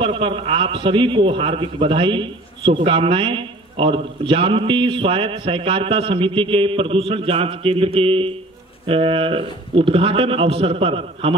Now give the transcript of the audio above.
पर आप सभी को हार्दिक बधाई, शुभकामनाएं। और जामटी स्वायत्त सहकारिता समिति के प्रदूषण जांच केंद्र के उद्घाटन अवसर पर हम।